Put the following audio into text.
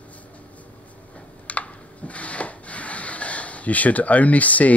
You should only see